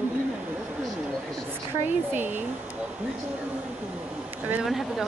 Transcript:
It's crazy. I really want to have a go.